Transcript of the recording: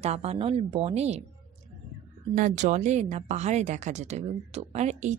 দাবানল বনে না জলে না পাহাড়ে দেখা যেত এবং তোমার এই।